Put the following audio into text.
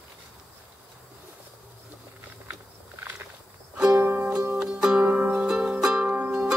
(no speech)